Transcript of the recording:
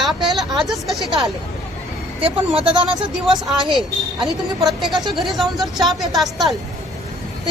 चहा प्यायला आजच कसे का आले? ते पण मतदानाचा दिवस आहे आणि तुम्ही प्रत्येकाच्या घरी जाऊन जर चहा पित असताल.